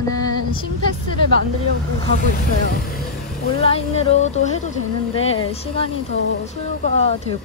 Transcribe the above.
저는 싱패스를 만들려고 가고 있어요. 온라인으로도 해도 되는데 시간이 더 소요가 되고.